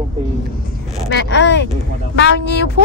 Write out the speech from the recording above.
Mẹ ơi, bao nhiêu phút?